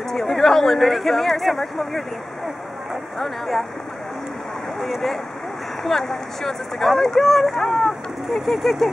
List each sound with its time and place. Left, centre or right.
0.1 s speech: centre
2.9 s a sound: centre
4.7 s speech: centre